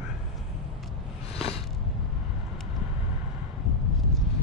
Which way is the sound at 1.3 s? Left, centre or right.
Left.